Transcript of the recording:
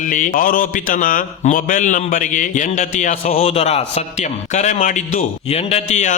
ಆರೋಪಿತನ mobile ನಂಬರ್ಗೆ ಹೆಂಡತಿಯ ಸಹೋದರ ಸತ್ಯಂ ಕರೆ ಮಾಡಿದ್ದು, ಹೆಂಡತಿಯ